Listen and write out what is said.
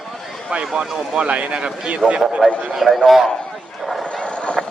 ไฟบ่อโนมบ่อไหลนะครับ ลงบกไหลกินไหลนอง